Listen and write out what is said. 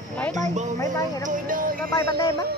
Máy bay người ta bay ban đêm á.